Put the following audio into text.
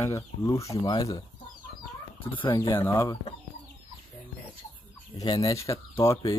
Luxo demais, ó. Tudo franguinha nova. Genética top aí.